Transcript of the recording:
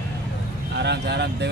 आराम से, आराम।